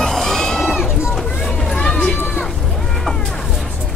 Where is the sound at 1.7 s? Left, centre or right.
Centre.